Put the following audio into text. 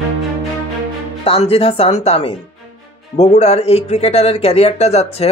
তানজিদ হাসান তামিম। বগুড়ার এই ক্রিকেটারের ক্যারিয়ারটা যাচ্ছে